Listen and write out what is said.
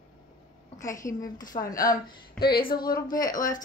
Okay, he moved the phone. There is a little bit left.